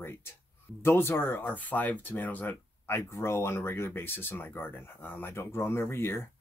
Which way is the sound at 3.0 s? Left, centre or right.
Left.